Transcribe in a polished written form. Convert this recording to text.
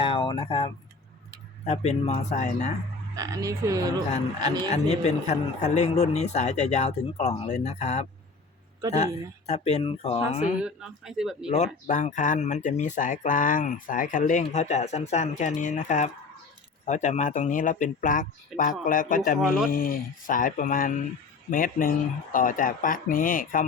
าวนะครับ ถ้าเป็นมอไซค์นะ แต่อันนี้คือ บางคันอันนี้เป็นคันเร่งรุ่นนี้สายจะยาวถึงกล่องเลยนะครับ ก็ดีนะ ถ้าเป็นของ ถ้าซื้อเนาะให้ซื้อแบบนี้ รถบางคันมันจะมีสายกลาง สายคันเร่งเขาจะสั้นๆ แค่นี้นะครับ เขาจะมาตรงนี้แล้วเป็นปลั๊ก เป็น ปลั๊กแล้วก็จะมี อยู่คอรถ สายประมาณเมตรหนึ่งต่อจากปลั๊กนี้เข้า